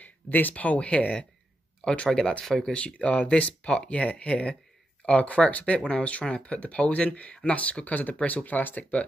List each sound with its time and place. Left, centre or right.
0.0 s speech: left
1.8 s speech: left
2.7 s speech: left
5.8 s speech: left